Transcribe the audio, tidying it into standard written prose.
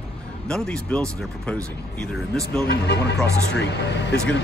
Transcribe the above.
None of these bills that they're proposing, either in this building or the one across the street, is going to